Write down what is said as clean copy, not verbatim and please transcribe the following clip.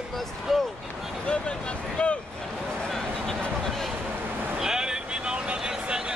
Must go. Must go. Let it be known that the